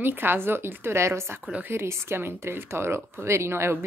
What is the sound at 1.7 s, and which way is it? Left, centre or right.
Speech, right.